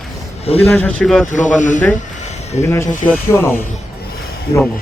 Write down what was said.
여기는 샤시가 들어갔는데 여기는 샤시가 튀어나오고 이런 거.